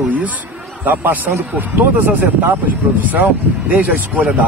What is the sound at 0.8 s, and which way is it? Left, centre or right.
A man's voice, right.